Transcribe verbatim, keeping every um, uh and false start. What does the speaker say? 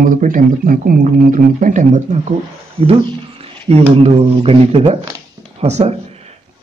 ಒಂಬತ್ತು ಪಾಯಿಂಟ್ ಎಂಬತ್ನಾಲ್ಕು, ಮೂರು ಮೂವತ್ತೊಂಬತ್ತು ಪಾಯಿಂಟ್ ಎಂಬತ್ನಾಲ್ಕು. ಇದು ಈ ಒಂದು ಗಣಿತದ ಹೊಸ.